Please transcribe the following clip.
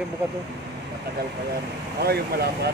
Yung buka to. Matagal pa yan. Oh, yung malapad.